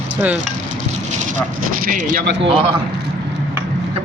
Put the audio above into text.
เออ นี่ยำปลาทู อ๋อ